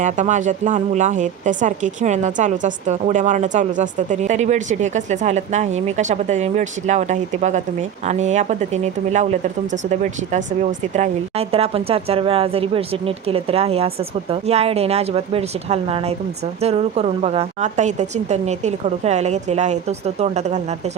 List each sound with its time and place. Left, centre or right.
0.0 s speech: right